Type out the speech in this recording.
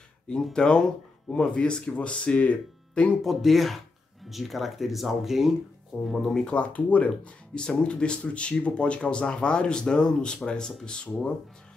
Então, uma vez que você tem o poder de caracterizar alguém com uma nomenclatura, isso é muito destrutivo, pode causar vários danos para essa pessoa.